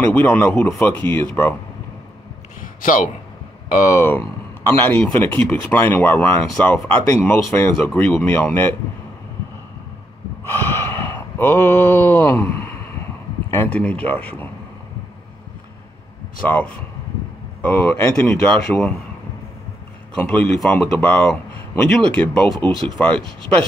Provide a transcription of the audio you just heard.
We don't know who the fuck he is, bro. So, I'm not even finna keep explaining why Ryan soft. I think most fans agree with me on that. Anthony Joshua. Soft. Anthony Joshua completely fumbled the ball. When you look at both Usyk fights, especially